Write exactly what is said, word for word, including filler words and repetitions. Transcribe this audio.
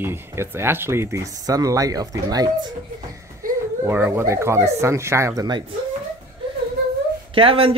It's actually the sunlight of the night, or what they call the sunshine of the night. Kevin.